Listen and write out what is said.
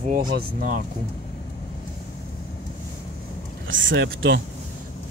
Знаку. Себто.